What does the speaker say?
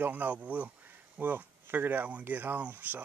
Don't know, but we'll figure it out when we get home. So.